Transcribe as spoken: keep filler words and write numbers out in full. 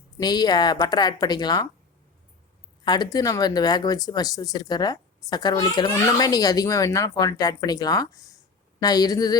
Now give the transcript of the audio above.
நெய் butter add பண்ணிக்கலாம். அடுத்து நம்ம இந்த வேக வச்சு மசிச்சு வச்சுருக்கிற சக்கரவள்ளி கிழங்கு இன்னுமே நீங்கள் அதிகமாக வேணாலும் குவான்டிட்டி ஆட் பண்ணிக்கலாம். நான் இருந்தது.